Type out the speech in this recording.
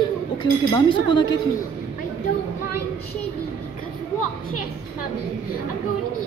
Okay, Mommy so gonna get you. I don't mind chili because watch this, Mummy. I'm going to eat.